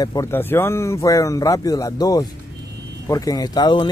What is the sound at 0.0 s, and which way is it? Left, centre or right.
Speech, centre.